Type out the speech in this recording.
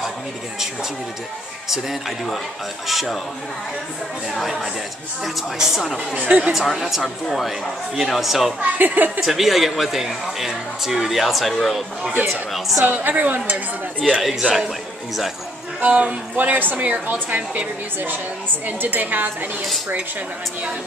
You need to get insurance. You need to do. So then I do a show, and then my dad's, that's my son up there. That's our boy. You know, so to me I get one thing, and to the outside world we get something else. So everyone wins in that situation. Yeah, exactly. What are some of your all-time favorite musicians, and did they have any inspiration on you?